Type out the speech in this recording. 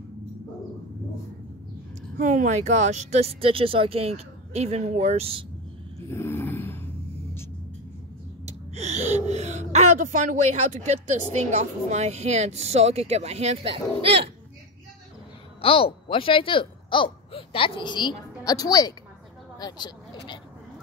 Oh my gosh, the stitches are getting even worse. I have to find a way how to get this thing off of my hands so I can get my hands back. Yeah. Oh, what should I do? Oh, that's easy. A twig. That's it.